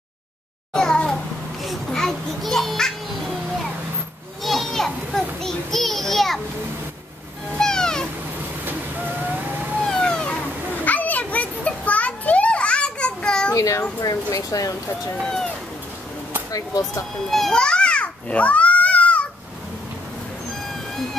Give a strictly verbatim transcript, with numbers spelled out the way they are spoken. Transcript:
You know, we're gonna make sure they don't touch any breakable stuff in there. Yeah.